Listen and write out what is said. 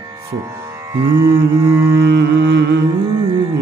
So.